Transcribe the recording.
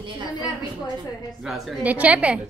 Mira rico ese de Gracias. De Chepe.